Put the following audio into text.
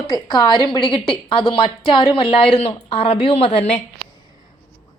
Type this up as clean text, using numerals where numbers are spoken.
കാര്യം പിടികിട്ടി. അത് മറ്റാരുമല്ലായിരുന്നു, അറബിയുമ്മ തന്നെ.